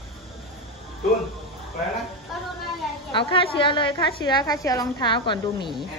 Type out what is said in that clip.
ตุนไปนะ เอาฆ่าเชื้อเลยฆ่าเชื้อฆ่าเชื้อรองเท้าก่อนดูหมี